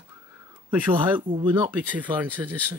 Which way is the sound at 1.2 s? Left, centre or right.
Right.